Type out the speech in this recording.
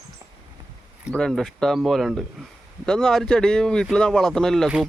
ഇവിടെ ഉണ്ട്, ഇഷ്ടം പോലെ ഉണ്ട്. ഇതൊന്നും ആരും ചെടി വീട്ടിൽ വളർത്തണില്ല.